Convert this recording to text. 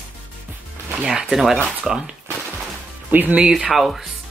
Yeah, I don't know where that's gone. We've moved house.